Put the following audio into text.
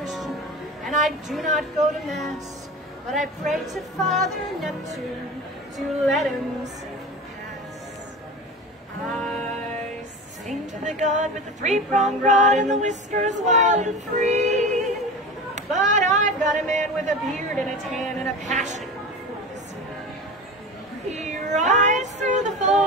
Christian, and I do not go to Mass, but I pray to Father Neptune to let him safely pass. I sing to the god with the three-pronged rod and the whiskers wild and free, but I've got a man with a beard and a tan and a passion for the sea. He rides through the